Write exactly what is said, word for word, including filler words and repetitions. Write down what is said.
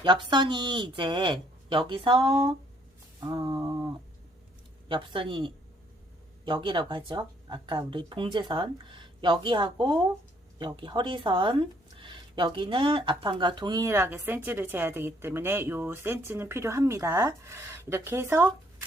옆선이 이제 여기서 어, 옆선이 여기라고 하죠. 아까 우리 봉제선 여기하고 여기 허리선, 여기는 앞판과 동일하게 센치를 재야 되기 때문에 요 센치는 필요합니다. 이렇게 해서.